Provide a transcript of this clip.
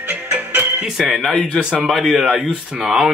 He's saying, now you just somebody that I used to know. I don't